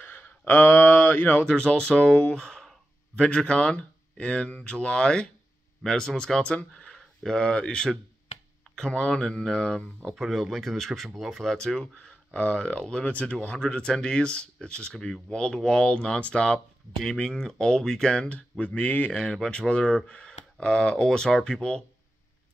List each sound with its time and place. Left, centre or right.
0.0 s a sound: left
1.5 s speech: centre
10.1 s speech: centre